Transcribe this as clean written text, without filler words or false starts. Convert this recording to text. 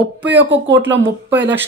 31 కోట్ల 30 లక్షల.